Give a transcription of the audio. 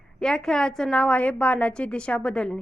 या खेळाचं नाव आहे बाणाची दिशा बदलणे.